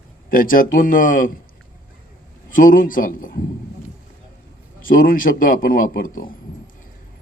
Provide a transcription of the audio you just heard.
त्याच्यातून चोरून चाललं. चोरून शब्द आपण वापरतो.